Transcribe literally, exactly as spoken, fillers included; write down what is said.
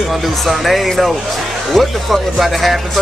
Gonna do something. They ain't know what the fuck was about to happen. So.